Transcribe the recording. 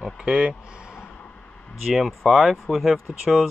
Okay, GM5 we have to choose.